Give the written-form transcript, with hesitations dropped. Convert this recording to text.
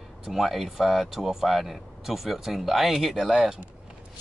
to 185, 205, and 215. But I ain't hit that last one.